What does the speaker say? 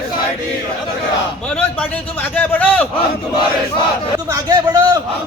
मनोज पाटील, तुम आगे बढ़ो, हम तुम्हारे साथ. तुम आगे बढ़ो.